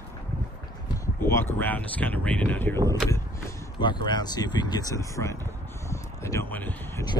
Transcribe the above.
We'll walk around. It's kind of raining out here a little bit. Walk around, see if we can get to the front. I don't want to.